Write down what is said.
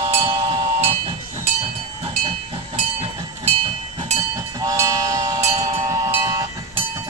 (no speech)